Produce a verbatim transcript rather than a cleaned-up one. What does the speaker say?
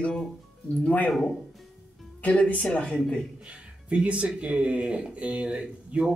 Nuevo, ¿qué le dice a la gente? Fíjese que eh, yo